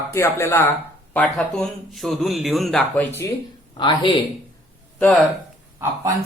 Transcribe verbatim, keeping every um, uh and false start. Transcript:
वाक्य आपल्याला पाठातून शोधून लिहून दाखवायची आहे. तर आपण.